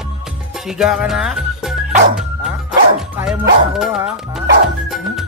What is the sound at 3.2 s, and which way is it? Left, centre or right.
Speech, centre.